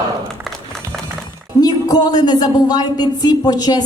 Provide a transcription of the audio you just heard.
Ніколи не забувайте ці почесні.